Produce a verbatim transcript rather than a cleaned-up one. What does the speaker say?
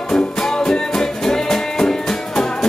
Of every care.